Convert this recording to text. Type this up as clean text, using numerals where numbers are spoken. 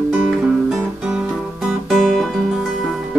(no speech)